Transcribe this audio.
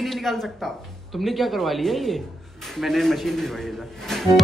नहीं निकाल सकता। तुमने क्या करवा लिया ये? मैंने मशीन भिजवाई है।